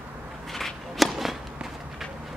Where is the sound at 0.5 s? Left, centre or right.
Centre.